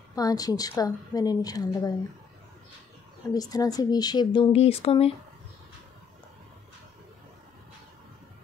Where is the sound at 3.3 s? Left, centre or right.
Centre.